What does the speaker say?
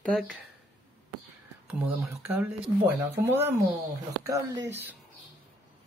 Tac. Acomodamos los cables. Bueno, acomodamos los cables.